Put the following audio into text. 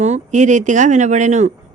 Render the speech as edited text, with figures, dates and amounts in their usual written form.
ఈ రీతిగా వినబడెను.